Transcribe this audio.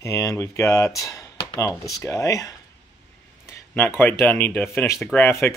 And we've got, oh, this guy. Not quite done, need to finish the graphics.